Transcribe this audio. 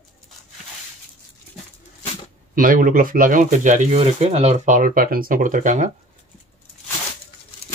இந்த மாதிரி உள்ளுக்குள்ளே ஃபுல்லாகவே உங்களுக்கு ஜரியும் இருக்குது. நல்ல ஒரு ஃப்ளாரல் பேட்டர்ன்ஸும் கொடுத்துருக்காங்க.